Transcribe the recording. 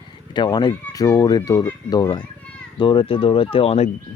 এটা অনেক জোরে দৌড়ায়, দৌড়াতে দৌড়াতে অনেক।